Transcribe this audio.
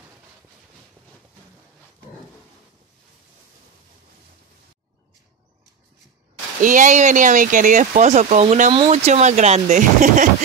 Y ahí venía mi querido esposo con una mucho más grande.